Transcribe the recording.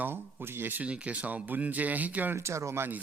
우리 예수님께서 문제 해결자로만.